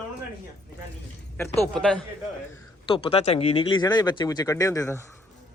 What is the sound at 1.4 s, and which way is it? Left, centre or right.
Speech, centre.